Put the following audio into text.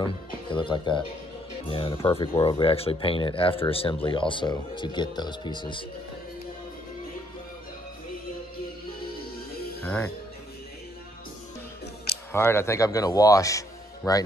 They look like that. Yeah, in a perfect world, we actually paint it after assembly also to get those pieces. All right. All right, I think I'm gonna wash right